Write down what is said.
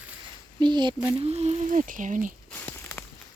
มีเห็ดบ่น้อแถวนี้